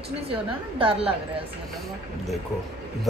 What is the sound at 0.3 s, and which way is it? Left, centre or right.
Speech, centre.